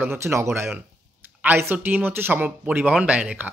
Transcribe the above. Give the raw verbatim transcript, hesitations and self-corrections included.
হচ্ছে নগরায়ন। আইসোটিম হচ্ছে সমপরিবহন ব্যয়রেখা।